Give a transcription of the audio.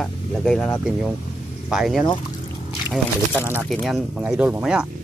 Ilagay na natin yung pain yan, oh. Ngayon, balikan na natin yan mga idol mamaya.